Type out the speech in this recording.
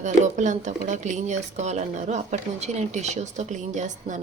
లోపలంతా కూడా క్లీన్ చేసుకోవాలన్నారు. అప్పటి నుంచి నేను టిష్యూస్తో క్లీన్ చేస్తున్నాను.